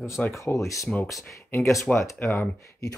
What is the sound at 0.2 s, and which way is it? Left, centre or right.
Speech, centre.